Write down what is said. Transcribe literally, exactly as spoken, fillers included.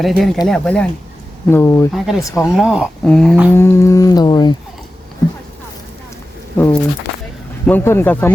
ได้เท่นกันแล้วไปแล้วนี่ โดย มาก็ได้สองล้อ อืมโดย โดย เมืองเพิ่นก็ส